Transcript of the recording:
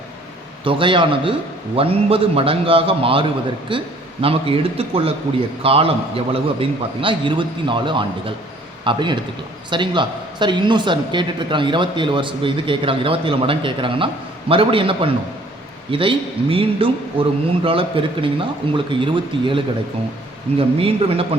தொகையானது 9 மடங்காக மாறுவதற்கு நமக்கு எடுத்துக்கொள்ளக்கூடிய காலம் எவ்வளவு அப்படின்னு பார்த்தீங்கன்னா 24 ஆண்டுகள் அப்படின்னு எடுத்துக்கலாம். சரிங்களா? சார் இன்னும் சார் கேட்டுட்டு இருக்கிறாங்க, 27 வருஷம் இது கேட்குறாங்க, 27 மடங்கு கேட்குறாங்கன்னா மறுபடியும் என்ன பண்ணணும்? இதை மீண்டும் ஒரு 3ஆல் பெருக்குனீங்கன்னா உங்களுக்கு 27 கிடைக்கும். இங்கே மீண்டும் என்ன பண்ணணும்?